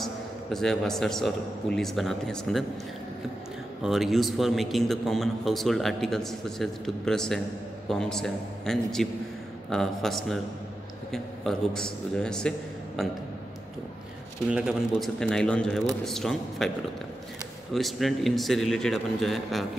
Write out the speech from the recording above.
जैसे वाशर्स और पुलीज बनाते हैं इसके अंदर, ठीक है। और use for making the common household articles such as toothbrush है, कॉम्स है and zip fastener, ठीक है, और हुक्स जो है इससे बनते हैं। तो कुल मिला के अपन बोल सकते हैं नाइलॉन जो है वो स्ट्रॉन्ग फाइबर होता है। तो स्टूडेंट इनसे रिलेटेड अपन जो है।